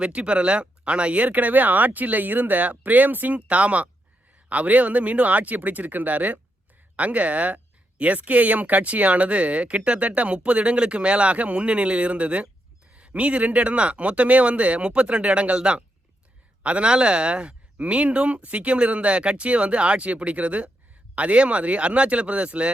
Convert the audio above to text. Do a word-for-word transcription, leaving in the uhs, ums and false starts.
வெற்றி பெறலை. ஆனால் ஏற்கனவே ஆட்சியில் இருந்த பிரேம் சிங் தாமா அவரே வந்து மீண்டும் ஆட்சியை பிடிச்சிருக்கின்றாரு. அங்கே எஸ்கேஎம் கட்சியானது கிட்டத்தட்ட முப்பது இடங்களுக்கு மேலாக முன்னணியில் இருந்தது. மீதி ரெண்டு இடம் தான், மொத்தமே வந்து முப்பத்தி ரெண்டு இடங்கள் தான். அதனால் மீண்டும் சிக்கிமில் இருந்த கட்சியை வந்து ஆட்சியை பிடிக்கிறது. அதே மாதிரி அருணாச்சல பிரதேசத்தில்.